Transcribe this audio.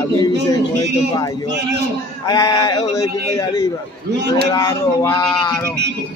Vive con esto falló. Ay, ay, ay, oh, de media libra. Se la robaron.